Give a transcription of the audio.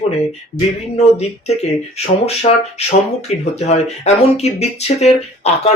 বিভিন্ন দিক থেকে সমস্যার সম্মুখীন হতে হয়, এমনকি বিচ্ছেদের আকার।